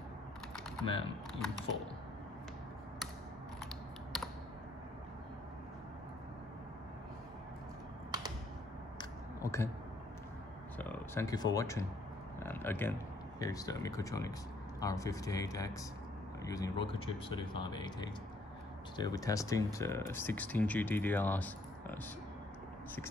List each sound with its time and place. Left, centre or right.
0.8 s speech: centre
9.4 s speech: centre
10.8 s speech: centre